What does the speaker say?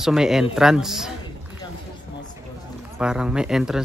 So may entrance. Parang may entrance.